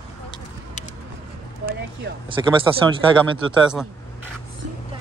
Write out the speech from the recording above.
Olha aqui, ó. Essa aqui é uma estação de carregamento do Tesla.